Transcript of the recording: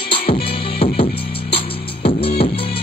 (no speech)